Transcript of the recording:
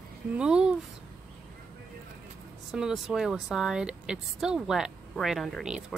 Move some of the soil aside. It's still wet right underneath.